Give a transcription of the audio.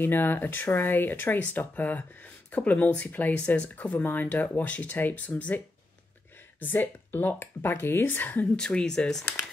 A tray stopper, a couple of multi-places, a cover minder, washi tape, some zip lock baggies and tweezers.